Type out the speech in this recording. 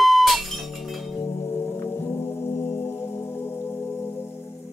(no speech)